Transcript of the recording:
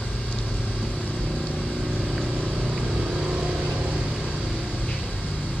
(no speech)